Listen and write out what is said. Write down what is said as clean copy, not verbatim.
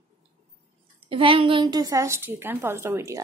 If I am going too fast, you can pause the video.